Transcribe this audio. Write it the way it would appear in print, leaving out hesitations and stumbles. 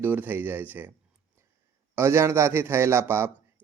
દૂર થઈ જાય છે. અજાણતાથી થયેલા પાપ.